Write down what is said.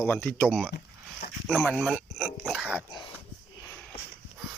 วันที่จมอ่ะ น้ำมันมัน ขาด